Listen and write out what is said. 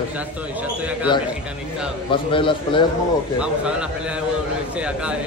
Ya estoy acá mexicanizado. ¿Vas a ver las peleas, Molo, o qué? Vamos a ver las peleas de UWC acá.